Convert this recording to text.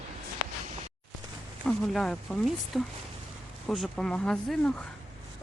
Гуляю по місту, ходжу по магазинах.